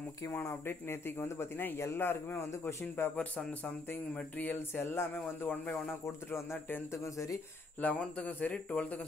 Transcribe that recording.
முக்கியமான அப்டேட், நேற்றுக்கு வந்து பார்த்தீங்கன்னா எல்லாருக்குமே வந்து question papers and something materials எல்லாமே வந்து ஒன் பை ஒன்னாக கொடுத்துட்டு வந்தேன். 10த்துக்கும் சரி, 11த்துக்கும் சரி, 12த்துக்கும்.